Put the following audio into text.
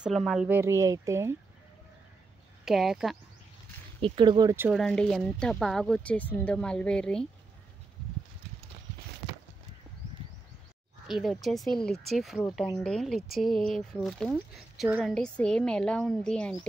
అసలు మల్బెర్రీ అయితే కేక. ఇక్కడ కూడా చూడండి ఎంత బాగా వచ్చేసిందో మల్బెర్రీ. ఇది వచ్చేసి లిచ్చీ ఫ్రూట్ అండి. లిచ్చీ ఫ్రూట్ చూడండి సేమ్ ఎలా ఉంది అంటే.